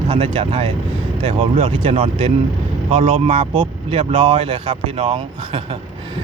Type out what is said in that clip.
ท่านได้จัดให้ แต่ผมเลือกที่จะนอนเต็นท์พอลมมาปุ๊บเรียบร้อยเลยครับพี่น้อง